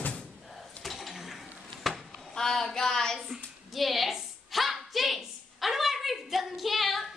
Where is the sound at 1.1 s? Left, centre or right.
Centre.